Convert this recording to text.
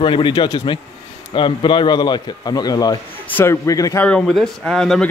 Anybody judges me, but I rather like it, I'm not going to lie. So we're going to carry on with this, and then we're